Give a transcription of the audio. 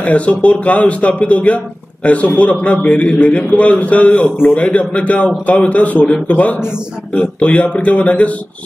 SO4 कहाँ विस्थापित हो गया? SO4 अपना बेरियम के पास विस्थापित और क्लोराइड अपना क्या कहाँ विस्थापित? सोडियम के पास। तो यहाँ पर क्या बनाएंगे?